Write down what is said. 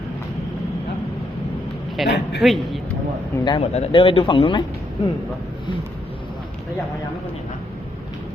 แค่นี้เฮ้ย มึงได้หมดแล้ว เดินไปดูฝั่งนู้นไหม แต่อย่าพยายามให้คนเห็นนะ